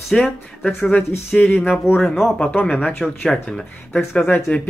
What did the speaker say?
Все, так сказать, из серии наборы, ну а потом я начал тщательно, так сказать,